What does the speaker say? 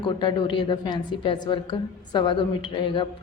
Quota Doria دا fancy patch work, 2.25 metre رہے گا۔